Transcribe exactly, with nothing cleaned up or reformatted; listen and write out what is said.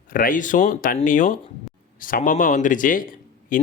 ரைஸும் தண்ணியும் சமமாக வந்துருச்சு.